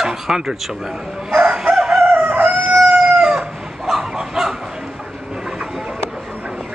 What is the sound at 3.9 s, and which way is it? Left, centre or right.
Bow-wow, centre.